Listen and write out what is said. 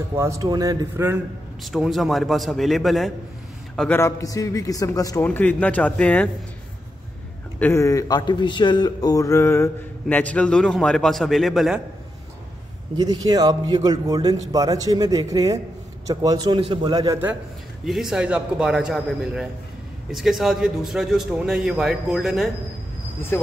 Chakwal stone है, different stones हमारे पास available हैं। अगर आप किसी भी किस्म का स्टोन ख़रीदना चाहते हैं, आर्टिफिशियल और नेचुरल दोनों हमारे पास अवेलेबल है। ये देखिए, आप ये गोल्डन 12-6 में देख रहे हैं, चकवाल स्टोन इसे बोला जाता है। यही साइज़ आपको 12-4 में मिल रहा है। इसके साथ ये दूसरा जो स्टोन है ये वाइट गोल्डन है, जिसे।